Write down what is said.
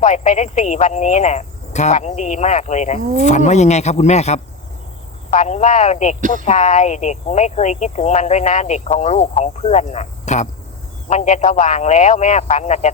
ปล่อยไปได้4 วันนี้น่ะ ครับ ฝันดีมากเลยนะ ฝันว่ายังไงครับคุณแม่ครับ ฝันว่าเด็กผู้ชายเด็กไม่เคยคิดถึงมันด้วยนะ เด็กของลูกของเพื่อนน่ะ ครับ มันจะสว่างแล้วแม่ฝันน่ะจะ